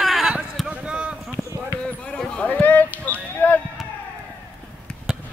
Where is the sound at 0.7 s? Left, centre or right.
Centre.